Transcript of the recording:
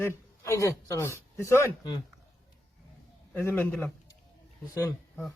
এই যে চলুন। দিছুন? হুম। এই যে লোন দিলাম। দিছেন? হ্যাঁ।